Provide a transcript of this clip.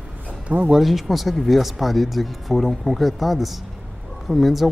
Então agora a gente consegue ver as paredes aqui que foram concretadas, pelo menos.